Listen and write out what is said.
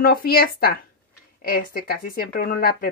Uno fiesta, casi siempre uno la prepara.